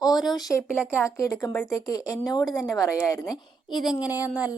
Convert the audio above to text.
ഓരോ ഷേപ്പിലൊക്കെ ആക്കി എടുക്കുമ്പോഴത്തേക്ക് എന്നോട് തന്നെ പറയുമായിരുന്നേ, ഇതെങ്ങനെയൊന്നുമല്ല.